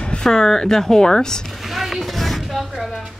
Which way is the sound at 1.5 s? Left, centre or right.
Centre.